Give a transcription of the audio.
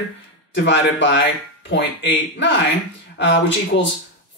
Divided by 0.89, which equals